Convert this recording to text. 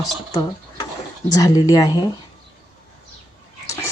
मस्त झालेली आहे.